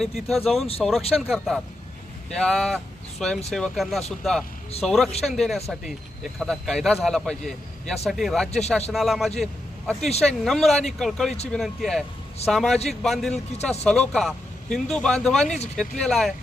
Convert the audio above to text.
तिथं जाऊन संरक्षण करतात, त्या स्वयंसेवकांना सुद्धा संरक्षण देण्यासाठी एखादा कायदा झाला पाहिजे. यासाठी राज्य शासनाला माझी अतिशय नम्र आणि कळकळीची विनंती आहे. सामाजिक बांधिलकीचा सलोखा हिंदू बांधवांनीच घेतलेला आहे.